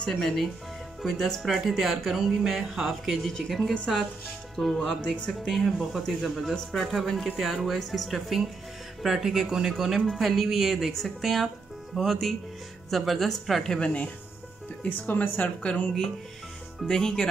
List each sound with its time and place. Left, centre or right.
0.0 s speech: centre
13.7 s speech: centre
14.8 s speech: left; by 17.3 s centre